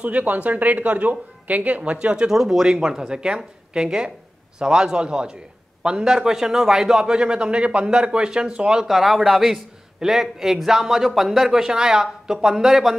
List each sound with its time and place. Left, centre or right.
0.0 s a man's voice: right
8.8 s a man's voice: centre